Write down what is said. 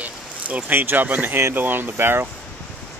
Little paint job on the handle, on the barrel.